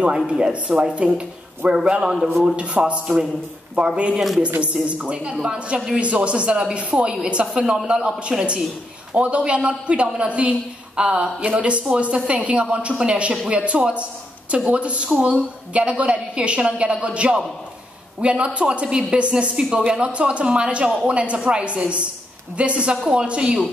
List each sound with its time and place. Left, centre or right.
0.3 s a woman's voice: centre